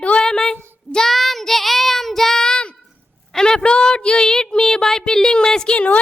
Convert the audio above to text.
Who am I? Jam, J-A-M, jam. I'm a fruit. You eat me by peeling my skin. Who